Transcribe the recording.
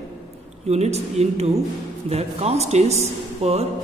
Units into the cost is per.